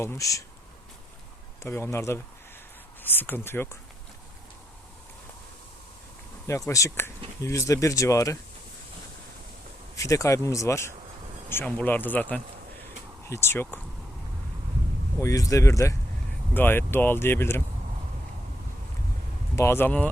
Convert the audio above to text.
Olmuş. Tabii onlarda bir sıkıntı yok. Yaklaşık %1 civarı fide kaybımız var. Şu an buralarda zaten hiç yok. O %1 de gayet doğal diyebilirim. Bazı